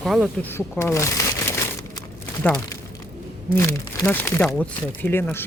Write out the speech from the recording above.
Шукала тут, шукала. Да. Ні, да, оце філе на.